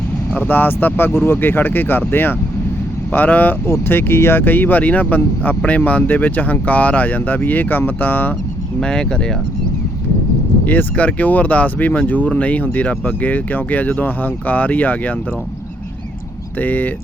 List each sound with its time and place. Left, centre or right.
0.3 s speech: left
8.8 s speech: centre
10.7 s speech: left
16.6 s speech: left